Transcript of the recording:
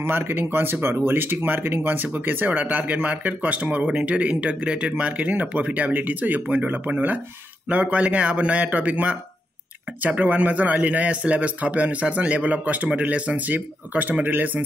Marketing कन्सेप्टहरू, holistic marketing कन्सेप्टको के छ? एउटा target market, customer oriented, integrated marketing र प्रोफिटेबिलिटी छ। यो पोइन्टहरूलाई पढ्नु होला। ल, कहिलेकाहीँ अब नयाँ टपिकमा च्याप्टर वानमा चाहिँ अहिले नयाँ सिलेबस थपे अनुसार चाहिँ level of customer relationship.